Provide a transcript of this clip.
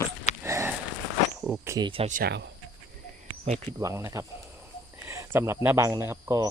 โอเคเช้าๆ ไม่ผิดหวังนะครับ สำหรับน้าบังนะครับก็